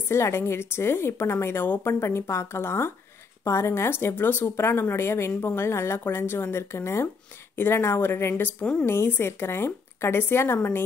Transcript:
Whistle அடங்கிடுச்சு. இப்போ நம்ம இதை ஓப்பன் பண்ணி பார்க்கலாம். பாருங்கள் எவ்வளோ சூப்பராக நம்மளுடைய வெண்பொங்கல் நல்லா குழஞ்சி வந்திருக்குன்னு. இதில் நான் ஒரு 2 ஸ்பூன் நெய் சேர்க்கிறேன். கடைசியாக நம்ம நெய்